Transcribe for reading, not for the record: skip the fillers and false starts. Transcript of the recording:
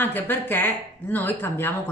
Anche perché noi cambiamo.